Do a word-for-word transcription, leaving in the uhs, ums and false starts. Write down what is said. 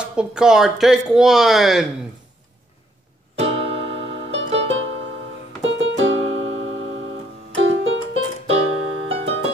Gospel card, take one.